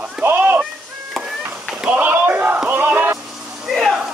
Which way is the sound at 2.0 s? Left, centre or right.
Right.